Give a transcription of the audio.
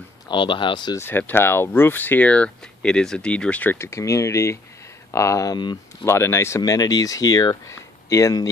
All the houses have tile roofs here. It is a deed restricted community. A lot of nice amenities here in